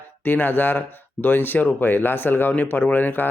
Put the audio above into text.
3200 रुपये. लासलगाव निफाड का.